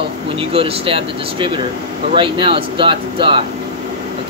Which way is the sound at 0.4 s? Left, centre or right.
Right.